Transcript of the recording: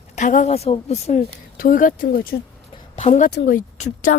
다가가서 무슨 돌 같은 걸 밤 같은 걸 줍자.